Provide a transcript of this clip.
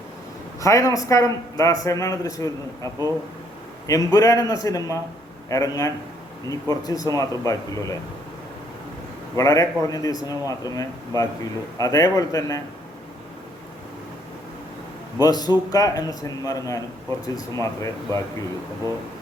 Hi, നമസ്കാരം. ദാസേട്ടനാണ് തൃശ്ശൂരിൽ നിന്ന്. അപ്പോൾ എമ്പുരാൻ എന്ന സിനിമ ഇറങ്ങാൻ ഇനി കുറച്ച് ദിവസം മാത്രം ബാക്കിയുള്ളൂ അല്ലേ? വളരെ കുറഞ്ഞ ദിവസങ്ങൾ മാത്രമേ ബാക്കിയുള്ളൂ. അതേപോലെ തന്നെ ബസൂക്ക എന്ന സിനിമ ഇറങ്ങാനും കുറച്ച് ദിവസം മാത്രമേ ബാക്കിയുള്ളൂ. അപ്പോൾ